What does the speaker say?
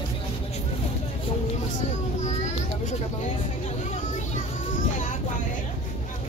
Que é um imã assim, ó. Pegava e jogava lá.